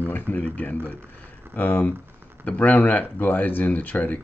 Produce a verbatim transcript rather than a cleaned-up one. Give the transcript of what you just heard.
Ointment again, but um, the brown rat glides in to try to